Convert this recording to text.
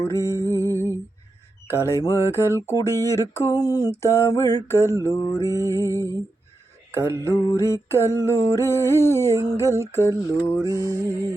கலைமகள் குடியிருக்கும் தமிழ் கல்லூரி. கல்லூரி கல்லூரி எங்கள் கல்லூரி.